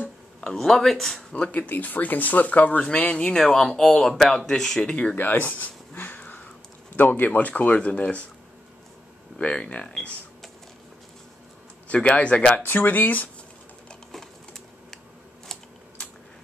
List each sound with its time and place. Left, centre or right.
0.4 s speech: centre
1.3 s speech: left
5.1 s a sound: left
7.8 s speech: left
9.4 s speech: left
11.9 s speech: left
12.6 s speech: left
14.1 s typing: centre